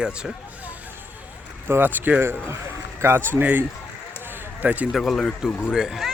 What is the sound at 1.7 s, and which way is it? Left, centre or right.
Speech, right.